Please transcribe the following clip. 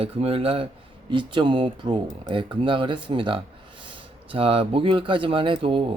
금요일날 2.5% 급락을 했습니다. 자, 목요일까지만 해도